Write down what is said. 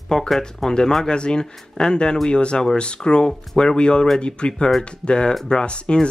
Pocket on the magazine, and then we use our screw where we already prepared the brass.